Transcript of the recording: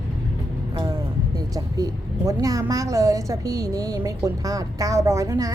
นี่จ้ะพี่งดงามมากเลยนะจ๊ะพี่นี่ไม่ควรพลาด 900 เท่านั้น